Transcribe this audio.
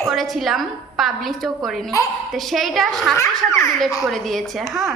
করেছিলাম, পাবলিশও করিনি, তো সেইটা সাথে সাথে ডিলিট করে দিয়েছে। হ্যাঁ।